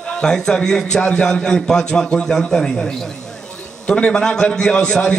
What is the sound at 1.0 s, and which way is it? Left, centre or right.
A man's voice, centre.